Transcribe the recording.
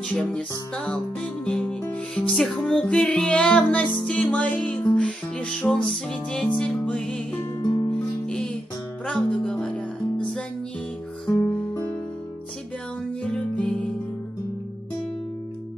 Чем не стал ты в ней, всех мук и ревностей моих лишь он свидетель был. И, правду говоря, за них тебя он не любил.